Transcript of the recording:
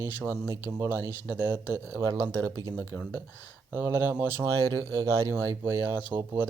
അനീഷ് വന്ന് നിൽക്കുമ്പോൾ അനീഷിന്റെ ദേഹത്ത് വെള്ളം തെറിപ്പിക്കുന്നൊക്കെയുണ്ട്. അത് വളരെ മോശമായൊരു കാര്യമായിപ്പോയി. ആ സോപ്പ്.